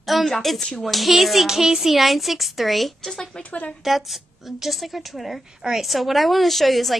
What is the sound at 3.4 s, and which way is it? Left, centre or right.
Speech, left.